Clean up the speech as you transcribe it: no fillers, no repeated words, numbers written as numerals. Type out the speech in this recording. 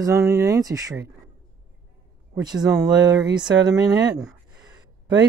On Yancey Street, which is on the Lower East Side of Manhattan.